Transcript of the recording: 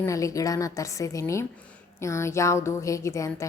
ನಲ್ಲಿ ಗಿಡನ ತರಿಸಿದ್ದೀನಿ. ಯಾವುದು ಹೇಗಿದೆ ಅಂತ.